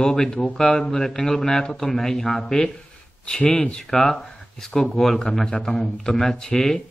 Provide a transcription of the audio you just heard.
2 by 2 का rectangle बनाया था, तो मैं यहाँ पे 6 इंच का इसको गोल करना चाहता हूँ। तो मैं 6